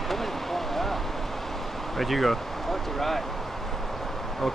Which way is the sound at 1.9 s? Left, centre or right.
Centre.